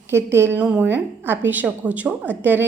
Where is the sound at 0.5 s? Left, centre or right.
Right.